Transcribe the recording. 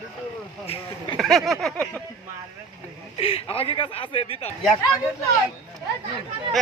আমাকে কাছে আছে দিতাম। এক প্যাকেট।